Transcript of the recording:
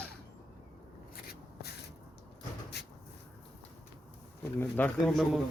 Тут ми дах робимо.